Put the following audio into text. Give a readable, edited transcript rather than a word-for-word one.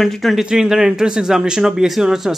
2023 in the entrance examination of BSc Honours.